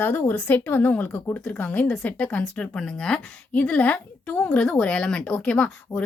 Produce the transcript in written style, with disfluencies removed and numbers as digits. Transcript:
அதாவது ஒரு செட் வந்து உங்களுக்கு கொடுத்துருக்காங்க. இந்த செட்டை கன்சிடர் பண்ணுங்கள். இதில் டூங்கிறது ஒரு எலமெண்ட், ஓகேவா? ஒரு